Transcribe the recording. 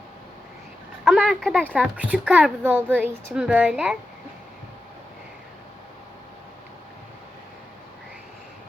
Ama arkadaşlar küçük karpuz olduğu için böyle.